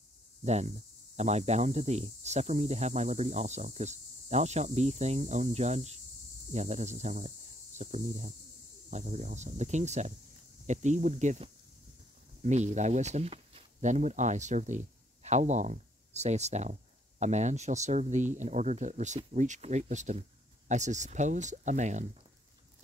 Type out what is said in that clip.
Then am I bound to thee. Suffer me to have my liberty also, because thou shalt be thine own judge. Yeah, that doesn't sound right. Suffer me to have my liberty also. The king said, If thee would give me thy wisdom, then would I serve thee. How long, sayest thou, a man shall serve thee in order to reach great wisdom? I suppose a man.